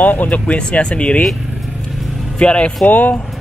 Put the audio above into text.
Untuk winchnya sendiri VR Evo.